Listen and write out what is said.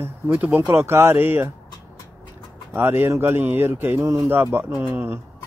Muito bom colocar areia. Areia no galinheiro, que aí não dá, não.